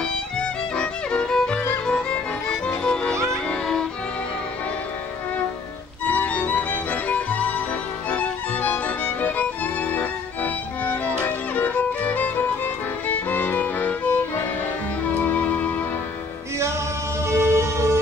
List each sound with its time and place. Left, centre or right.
0.4 s music: centre
6.0 s music: left
17.3 s music: right